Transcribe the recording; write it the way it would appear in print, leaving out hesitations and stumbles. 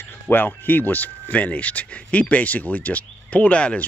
Well, he was finished. He basically just pulled out his